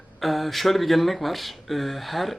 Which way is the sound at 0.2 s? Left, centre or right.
Centre.